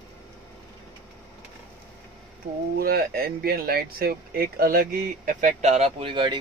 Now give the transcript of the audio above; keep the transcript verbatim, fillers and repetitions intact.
पूरा ambient light से एक अलग ही इफेक्ट आ रहा पूरी गाड़ी।